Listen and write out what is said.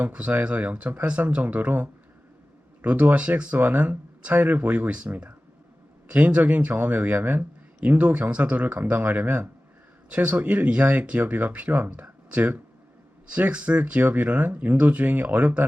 0.94에서 0.83 정도로 로드와 CX와는 차이를 보이고 있습니다. 개인적인 경험에 의하면 임도 경사도를 감당하려면 최소 1 이하의 기어비가 필요합니다. 즉, CX 기어비로는 임도 주행이 어렵다는.